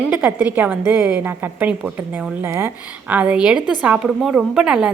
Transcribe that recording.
2 கத்திரிக்காய் வந்து நான் கட் பண்ணி போட்டிருந்தேன் உள்ளே. அதை எடுத்து சாப்பிடும்போது ரொம்ப நல்லா.